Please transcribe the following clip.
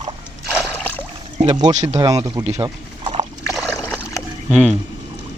এটা বড়শির ধরার মতো পুঁটি সব। হুম।